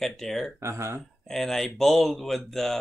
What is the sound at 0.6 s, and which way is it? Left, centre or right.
Speech, right.